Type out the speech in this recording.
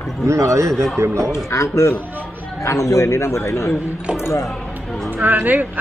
អីចេះត្រៀមឡូអាងភ្លើងអាងមួយនេះណាមើលថៃនោះ បាទ អានេះ។